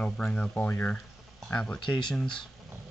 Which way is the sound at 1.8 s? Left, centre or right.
Left.